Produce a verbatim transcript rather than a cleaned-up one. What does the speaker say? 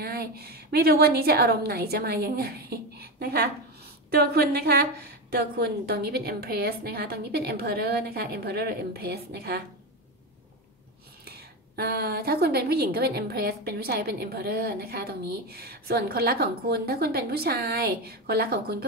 ง่าย ไม่รู้วันนี้จะอารมณ์ไหนจะมายังไง นะคะ ตัวคุณนะคะ ตัวคุณตรงนี้เป็น Empress นะคะ ตรงนี้เป็น Emperor นะคะ Emperor หรือ Empress นะคะ ถ้าคุณเป็นผู้หญิงก็เป็น Empress เป็นผู้ชายเป็น Emperor นะคะ ตรงนี้ ส่วนคนรักของคุณ ถ้าคุณเป็นผู้ชาย คนรักของคุณก็